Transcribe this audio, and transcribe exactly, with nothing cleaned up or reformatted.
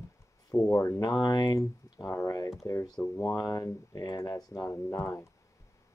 four, nine. All right, there's the one, and that's not a nine.